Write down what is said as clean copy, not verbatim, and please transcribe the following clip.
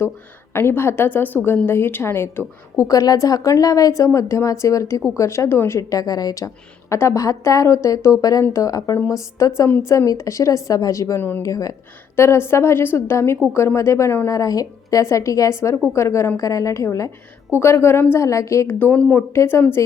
आणि भाताचा सुगंधही छान येतो. कुकरला झाकण लावायचं, मध्यम आचेवरती कुकरच्या 2 शिट्ट्या करायच्या. आता भात तयार होतोय तोपर्यंत आपण मस्त चमचमीत अशी रस्सा भाजी बनवून घेऊयात. तर रस्सा भाजीसुद्धा मी कुकरमध्ये बनवणार आहे. त्यासाठी गॅसवर कुकर गरम करायला ठेवला आहे. कुकर गरम झाला की एक 2 मोठे चमचे.